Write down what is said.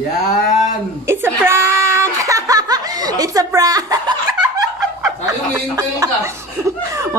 Yan! It's a prank! It's a prank! Sayang, may intel ka.